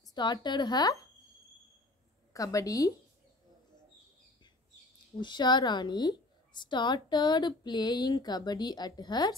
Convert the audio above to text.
Started her kabaddi. Usharani started playing kabaddi at her